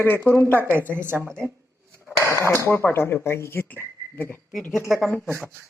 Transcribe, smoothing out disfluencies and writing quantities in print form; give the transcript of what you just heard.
सगळे करून टाकायचं ह्याच्यामध्ये. आता ह्या पोळपाटावर हे काही घेतलं बघा, पीठ घेतलं का मी? हो का.